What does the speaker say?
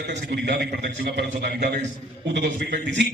De Seguridad y Protección a Personalidades 1 2025.